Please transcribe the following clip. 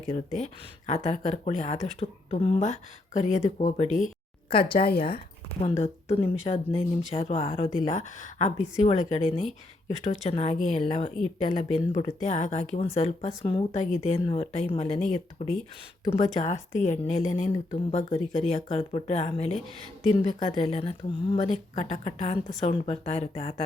ಇರುತ್ತೆ. ಆ ಥರ ಕರ್ಕೊಳ್ಳಿ. ಆದಷ್ಟು ತುಂಬ ಕರಿಯೋದಕ್ಕೆ ಹೋಗಬೇಡಿ. ಕಜ್ಜಾಯ ಒಂದು 10 ನಿಮಿಷ 15 ನಿಮಿಷ ಆದರೂ ಆರೋದಿಲ್ಲ. ಆ ಬಿಸಿ ಒಳಗಡೆನೆ ಎಷ್ಟೋ ಚೆನ್ನಾಗಿ ಎಲ್ಲ ಹಿಟ್ಟೆಲ್ಲ ಬೆಂದ್ಬಿಡುತ್ತೆ. ಹಾಗಾಗಿ ಒಂದು ಸ್ವಲ್ಪ ಸ್ಮೂತಾಗಿದೆ ಅನ್ನೋ ಟೈಮಲ್ಲೇ ಎತ್ಬಿಡಿ. ತುಂಬ ಜಾಸ್ತಿ ಎಣ್ಣೆಲೇ ನೀವು ತುಂಬ ಗರಿ ಗರಿಯಾಗಿ ಕರೆದ್ಬಿಟ್ರೆ ಆಮೇಲೆ ತಿನ್ನಬೇಕಾದ್ರೆಲ್ಲ ತುಂಬಾ ಕಟ ಕಟ ಅಂತ ಸೌಂಡ್ ಬರ್ತಾ ಇರುತ್ತೆ. ಆ ಥರ.